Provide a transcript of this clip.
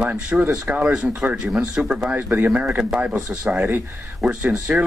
I'm sure the scholars and clergymen supervised by the American Bible Society were sincerely